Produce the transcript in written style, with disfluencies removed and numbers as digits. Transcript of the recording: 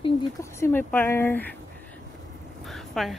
Dito kasi may fire.